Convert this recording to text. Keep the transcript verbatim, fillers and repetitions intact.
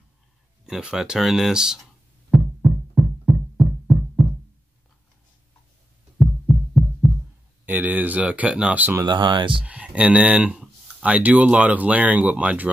And if I turn this, it is uh, cutting off some of the highs. And then I do a lot of layering with my drum.